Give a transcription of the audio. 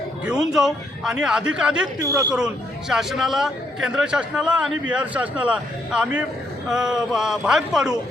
घेऊन जाऊ आणि अधिकाधिक तीव्र करून शासनाला, केंद्र शासनाला आणि बिहार शासनाला आम्ही भाग पाडू.